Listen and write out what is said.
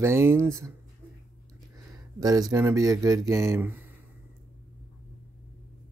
Veins that it's going to be a good game.